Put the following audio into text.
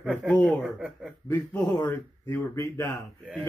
Before he were beat down. Yeah.